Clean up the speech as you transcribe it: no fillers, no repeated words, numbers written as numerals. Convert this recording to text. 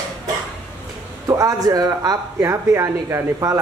तो आज आप यहाँ पे आने का, नेपाल।